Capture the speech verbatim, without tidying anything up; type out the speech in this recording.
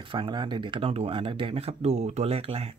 ฟังแล้วเด็กๆก็ต้องดูอ่าเด็กๆนะครับ ดูตัวเลขแรก